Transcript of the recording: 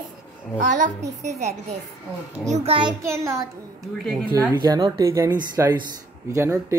All of pieces and this. Okay. You guys cannot eat. You will take in lunch? We cannot take any slice. We cannot take.